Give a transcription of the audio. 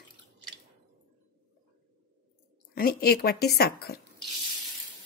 आणि 1 वाटी साखर.